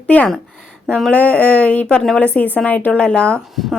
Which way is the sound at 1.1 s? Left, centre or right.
Left.